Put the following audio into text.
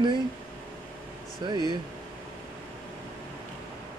Hein? Isso aí.